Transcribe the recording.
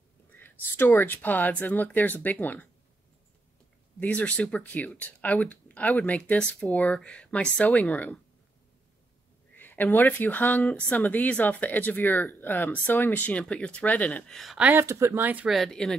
Storage pods, and look, there's a big one. These are super cute. I would make this for my sewing room. And what if you hung some of these off the edge of your sewing machine and put your thread in it? I have to put my thread in a